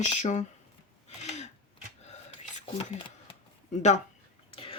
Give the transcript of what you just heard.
Що військові. Да.